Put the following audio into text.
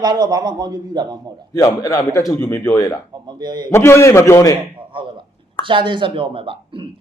ဘာတော့ဘာမှကောင်းကျိုးပြုတာမှမဟုတ်တာ။ ဖေအဲ့ဒါမတက်ချုပ်ကျမင်းပြောရဲလား။ ဟုတ်မပြောရဲ။ မပြောရဲမပြောနဲ့။ ဟုတ်ကဲ့ပါရှားသေးဆက်ပြောမယ်ပါ။